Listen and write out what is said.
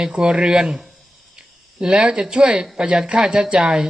ครัวเรือน แล้วจะช่วยประหยัดค่าใช้จ่าย